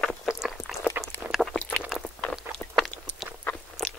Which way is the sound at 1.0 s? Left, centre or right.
Right.